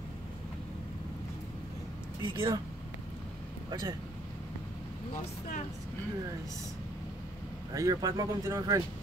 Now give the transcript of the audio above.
Big, you know. Watch it. No, sir. Christ. I hear pot man come to my friend.